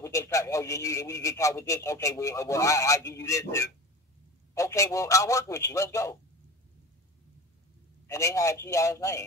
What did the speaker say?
With that, oh yeah, you get caught with this. Okay, well, I give you this. Okay, well, I work with you. Let's go. And they had T.I.'s name.